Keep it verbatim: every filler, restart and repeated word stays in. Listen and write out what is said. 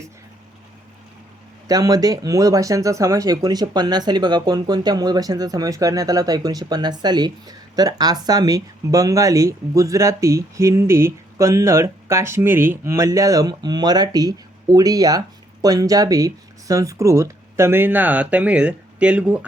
त्यामध्ये मूळ भाषांचा समावेश एकोणीसशे पन्नास साली बघा कोणकोणत्या मूळ भाषांचा समावेश करण्यात आला होता एकोणीसशे पन्नास साली? तर आसामी, बंगाली, गुजराती, हिंदी, कन्नड, काश्मीरी, मल्याळम, मराठी, उडिया, पंजाबी, संस्कृत, तमिळना तमिळ, तेलुगू.